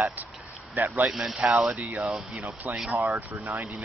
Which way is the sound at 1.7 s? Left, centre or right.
Right.